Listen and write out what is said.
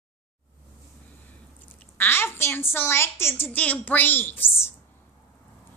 I've been selected to do briefs.